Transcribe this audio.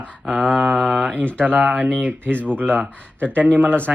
इंस्टाला आणि फेसबुकला. तर त्यांनी मला सांगितलं.